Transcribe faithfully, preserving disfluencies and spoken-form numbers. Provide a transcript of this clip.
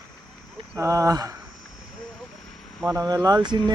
ఆ, మనం వెళ్ళాల్సిందే.